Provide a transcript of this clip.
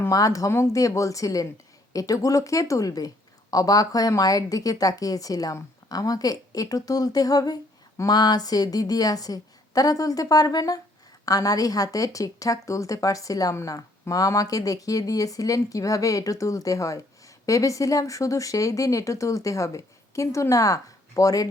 মা ধমক দিয়ে বলছিলেন, এঁটোগুলো কে তুলবে? অবাক হয়ে মায়ের দিকে তাকিয়েছিলাম। আমাকে এঁটো তুলতে হবে? মা আছে, দিদি আছে, তারা তুলতে পারবে না? আনাড়ি হাতে ঠিকঠাক তুলতে পারছিলাম না। মা আমাকে দেখিয়ে দিয়েছিলেন কিভাবে এঁটো তুলতে হয়। ভেবেছিলাম শুধু সেই দিন এঁটো তুলতে হবে, কিন্তু না, পরের।